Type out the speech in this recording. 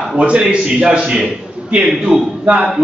我这里写要写电度，那。